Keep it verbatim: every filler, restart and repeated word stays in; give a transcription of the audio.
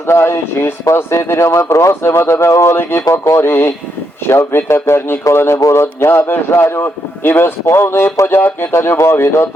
Рождаючий Спасителю, ми просимо тебе у великій покорі, щоб відтепер ніколи не було дня без жалю і без повної подяки та любові до.